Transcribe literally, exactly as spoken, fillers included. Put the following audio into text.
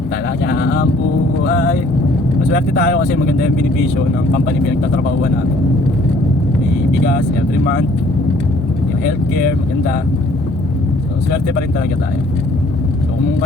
Talaga ang buhay. Maswerte tayo kasi maganda yung benepisyo ng company pinagtatrabahuan natin. May bigas every month, yung healthcare, maganda. So, swerte pa rin talaga tayo. So, kung